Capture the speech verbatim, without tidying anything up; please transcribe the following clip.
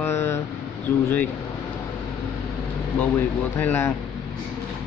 Juji, bao bì của Thái Lan.